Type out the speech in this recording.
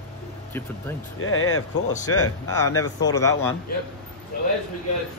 Different things. Yeah, of course, yeah. No, I never thought of that one. Yep. So as we go